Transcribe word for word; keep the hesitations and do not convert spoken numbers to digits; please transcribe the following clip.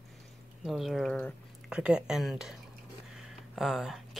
Those are Cricket and uh,